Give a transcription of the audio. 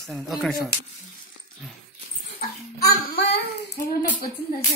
ఒక్క నిమిషం. అమ్మా. అయ్యో, నొప్పి వచ్చిందా?